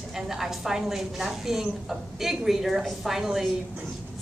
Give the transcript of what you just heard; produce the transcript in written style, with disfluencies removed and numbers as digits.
And I finally, not being a big reader, I finally